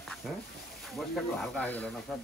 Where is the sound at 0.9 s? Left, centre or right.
Centre.